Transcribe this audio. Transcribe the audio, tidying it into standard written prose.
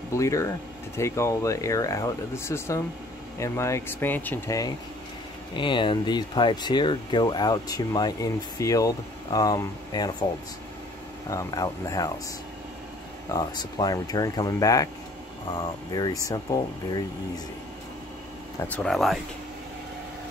Bleeder to take all the air out of the system, and my expansion tank. And these pipes here go out to my infield manifolds out in the house. Supply and return coming back. Very simple, very easy. That's what I like.